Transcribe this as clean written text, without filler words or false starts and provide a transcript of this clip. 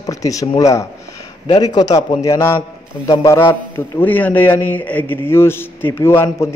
Seperti semula. Dari Kota Pontianak, Kalimantan Barat, Tut Uri Handayani, Egidius, TV One Pontianak.